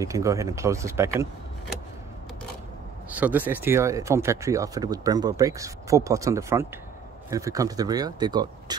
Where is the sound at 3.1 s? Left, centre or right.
Centre.